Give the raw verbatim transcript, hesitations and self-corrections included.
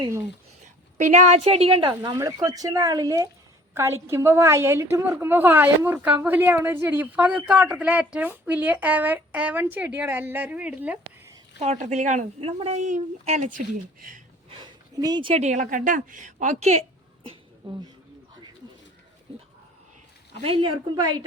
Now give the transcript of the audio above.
പിന്നെ ആ ചെടി കണ്ടോ, നമ്മൾ കൊച്ചു നാളില് കളിക്കുമ്പോൾ വായയിലിട്ട് മുറുക്കുമ്പോൾ വായ മുറുക്കാൻ പോലെയാവണ ഒരു ചെടി. ഇപ്പം അത് തോട്ടത്തിലെ ഏറ്റവും വലിയ ഏവ ഏവൺ ചെടിയാണ്. എല്ലാവരും വീട്ടിലും തോട്ടത്തിൽ കാണും നമ്മുടെ ഈ ഇലച്ചെടികൾ. ഇനി ഈ ചെടികളൊക്കെ കേട്ടോ. ഓക്കെ, അപ്പം എല്ലാവർക്കും ബൈ.